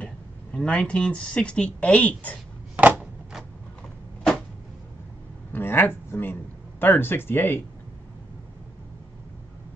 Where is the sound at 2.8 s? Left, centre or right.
Centre.